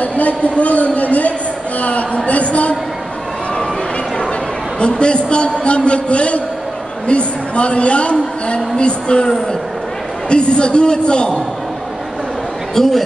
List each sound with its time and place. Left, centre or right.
0.0 s a sound: left
4.7 s a man's voice: left
10.3 s a man's voice: left
12.7 s a man's voice: centre